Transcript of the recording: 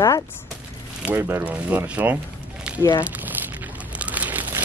That? Way better one. You want to show them? Yeah.